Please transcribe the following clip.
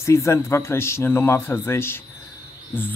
Sie sind wirklich eine Nummer für sich.